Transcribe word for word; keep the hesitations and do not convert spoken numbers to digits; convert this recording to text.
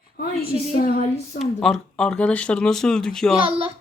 Ha İsa Halis sandım. Ar- arkadaşlar nasıl öldük ya? Ya Allah.